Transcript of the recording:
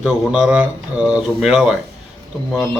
इथं होणारा जो मेळावा आहे तो.